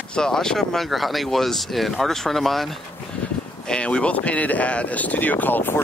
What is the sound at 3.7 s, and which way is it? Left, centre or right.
Speech, left.